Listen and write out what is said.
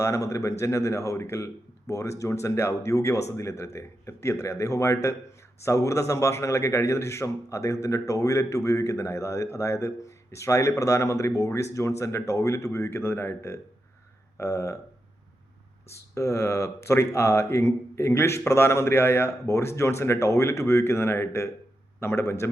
പ്രധാനമന്ത്രി Benjamin Netanyahu ഒരിക്കൽ Boris ജോൺസന്റെ ഔദ്യോഗിക വസതിയിലെത്തിയത്രേ. അദ്ദേഹവുമായിട്ട് സൗഹൃദ സംഭാഷണങ്ങളൊക്കെ കഴിഞ്ഞതിന് ശേഷം അദ്ദേഹത്തിന്റെ ടോയ്ലറ്റ് ഉപയോഗിക്കുന്നതിനായി, അതായത് ഇസ്രായേലി പ്രധാനമന്ത്രി Boris ജോൺസന്റെ toilet ഉപയോഗിക്കുന്നതിനായിട്ട്, sorry, English പ്രധാനമന്ത്രിയായ Boris ജോൺസന്റെ toilet ഉപയോഗിക്കുന്നതിനായിട്ട് നമ്മുടെ ബെഞ്ചമിൻ